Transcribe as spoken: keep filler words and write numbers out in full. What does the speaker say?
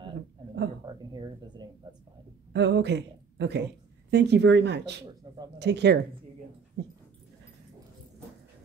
I mean, if you're parking here visiting, that's fine. Oh, okay. Yeah. Okay. Thank you very much. Of course, no problem at all. Take care. See you again.